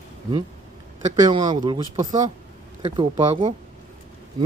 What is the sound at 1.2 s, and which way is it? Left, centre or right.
A man's voice, right.